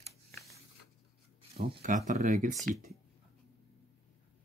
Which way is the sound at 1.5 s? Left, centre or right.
Right.